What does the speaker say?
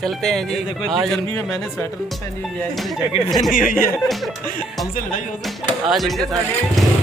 चलते हैं जी। देखो इतनी गर्मी में मैंने स्वेटर पहनी हुई है, इन्होंने जैकेट पहनी हुई है, हमसे लड़ाई हो सकती है आज इनके साथ।